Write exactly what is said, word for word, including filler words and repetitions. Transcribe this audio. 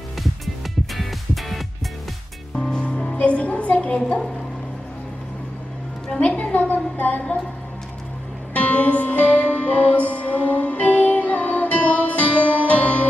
¿Les digo un secreto? ¿Prometen no contarlo? Este pozo milagroso.